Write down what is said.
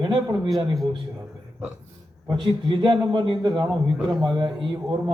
એણે પણ મીરાની બહુ સેવા કરી. પછી ત્રીજા નંબરની અંદર રાણો વિક્રમ આવ્યા. એ ઓરમાં.